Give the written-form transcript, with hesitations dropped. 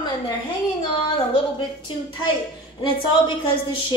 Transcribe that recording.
And they're hanging on a little bit too tight. And it's all because the shit.